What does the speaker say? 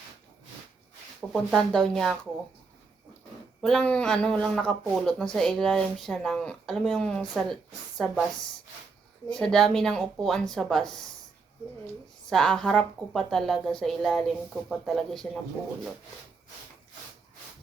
Pupuntahan daw niya ako. Walang ano, walang nakapulot. Nasa ilalim siya ng, alam mo yung sa bus. Sa dami ng upuan sa bus. Sa harap ko pa talaga, sa ilalim ko pa talaga siya napulot.